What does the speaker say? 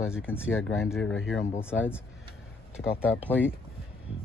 As you can see, I grinded it right here on both sides. Took off that plate.